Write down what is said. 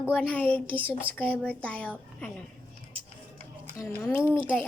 100K subscriber tayo, mamimigay.